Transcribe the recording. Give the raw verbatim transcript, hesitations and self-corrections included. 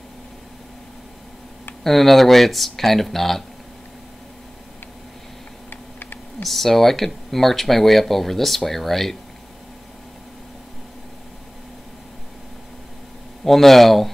In another way, it's kind of not. So I could march my way up over this way, right? Well, no.